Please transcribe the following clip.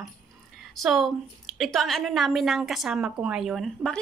So, ito ang ano namin ng kasama ko ngayon. Bakit?